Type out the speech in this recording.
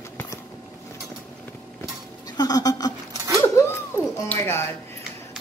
Oh my God.